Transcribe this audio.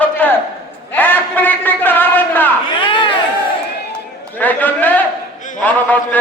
এক মিনিট টিকতে পারবেন না। সেই জন্য গণতন্ত্রের।